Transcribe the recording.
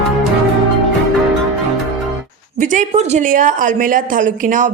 ವಿಜಯಪುರ ಜಿಲ್ಲೆಯ ಆಲ್ಮೇಲ ತಾಲೂಕಿನ.